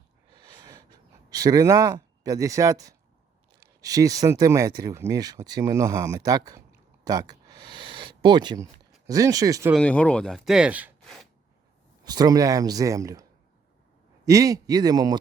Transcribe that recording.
Ширина 56 сантиметрів між оцими ногами. Так? Так. Потім з іншої сторони города теж встромляємо землю. І їдемо.